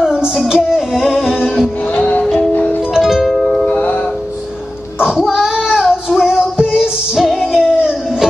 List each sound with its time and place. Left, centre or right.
0.0 s music: centre
2.0 s music: left
2.9 s music: centre
3.2 s music: centre
3.6 s music: left
5.0 s child singing: centre
6.3 s music: right